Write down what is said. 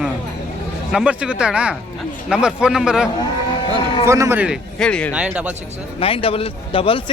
Number ಸಿಗುತ್ತಾ ಅಣ್ಣ? Number, phone number ಹೇಳಿ ಹೇಳಿ ಹೇಳಿ. 966. 9 double double.